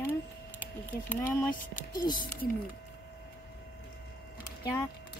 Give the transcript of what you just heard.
І дізнаємось істину. Хоча.